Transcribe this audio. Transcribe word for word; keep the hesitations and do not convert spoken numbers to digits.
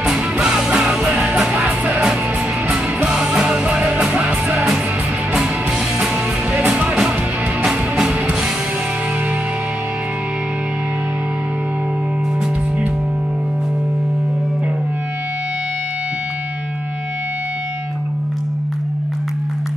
Problem with the past tense. Problem with the past tense. It's my fault. It's you.